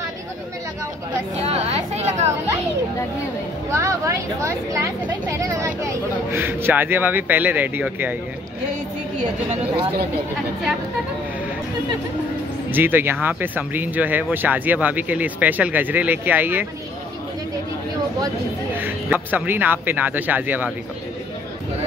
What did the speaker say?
भाभी को भी मैं लगाऊंगी बस, ऐसे ही लगाऊंगी। वाह भाई फर्स्ट क्लास है भाई, पहले लगा के आई है। शाजिया भाभी पहले रेडी होके आई है। ये इसी की है जो मैंने। अच्छा जी, तो यहाँ पे समरीन जो है वो शाजिया भाभी के लिए स्पेशल गजरे लेके आई है। मुझे दे दी थी, वो बहुत बिजी है। अब समरीन आप पहना दो शाजिया भाभी को।